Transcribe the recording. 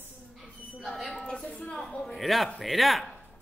Eso es una Espera, espera.